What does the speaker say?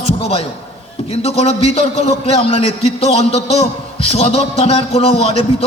ছোট ভাইও, কিন্তু কোনো বিতর্ক লোককে আমরা নেতৃত্ব অন্তত সদর থানার কোনো ওয়ার্ডে বিতর্ক।